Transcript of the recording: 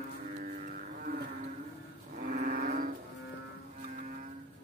(no speech)